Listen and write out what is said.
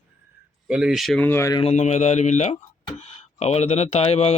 വലിയ വിഷയങ്ങളും കാര്യങ്ങളൊന്നും ഏതായാലുമില്ല. അതുപോലെ തന്നെ തായ് ഭാഗം.